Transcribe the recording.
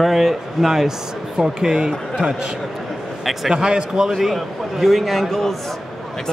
Very nice 4K touch. Exactly. The highest quality, viewing angles.